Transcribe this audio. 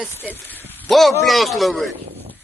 Бог благословить!